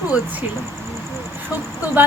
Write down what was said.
ছিল। সত্যবাদী।